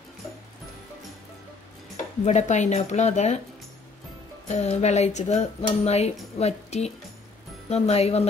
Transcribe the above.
ഇവിടെ പൈനാപ്പിൾ അത് വിളയിച്ചത് നന്നായി വറ്റി നന്നായി വന്നിട്ടുണ്ട്.